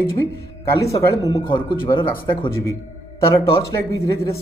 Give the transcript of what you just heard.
ହେଇଯିବି। କାଲି ସକାଳେ ମୁଁ ମୋ ଘରକୁ ଯିବାର ରାସ୍ତା ଖୋଜିବି। ତାର ଟର୍ଚ୍ଚ ଲାଇଟ୍ ବି ଧୀରେ ଧୀରେ।